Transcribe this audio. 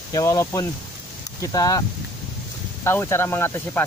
Ya walaupun kita tahu cara mengantisipasi.